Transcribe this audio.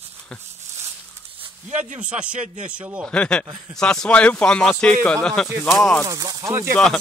Едем в соседнее село. Со своей фонотекой, да? Фонотекой. Туда.